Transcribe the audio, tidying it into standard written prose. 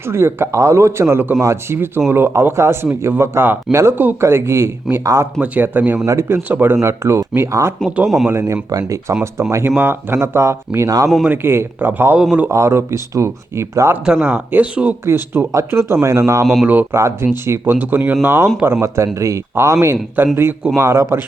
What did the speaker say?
దుష్టుడి యొక్క ఆలోచనలకు మా జీవితంలో అవకాశం ఇవ్వక మెలకువ కలిగి మీ ఆత్మ చేత మేము నడిపించబడినట్లు మీ ఆత్మతో మమ్మల్ని నింపండి. సమస్త మహిమ ఘనత మీ నామమునికే ప్రభావములు ఆరోపిస్తూ ఈ ప్రార్థన యేసుక్రీస్తు అత్యున్నతమైన నామములో ప్రార్థించి పొందుకొని ఉన్నాం పరమ తండ్రి. ఆమేన్. తండ్రి, కుమార, పరిశుద్ధ.